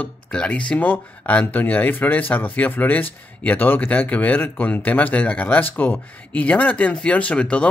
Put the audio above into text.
Clarísimo a Antonio David Flores, a Rocío Flores y a todo lo que tenga que ver con temas de la Carrasco. Y llama la atención sobre todo.